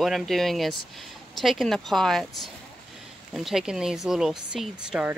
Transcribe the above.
What I'm doing is taking the pots, I'm taking these little seed starters.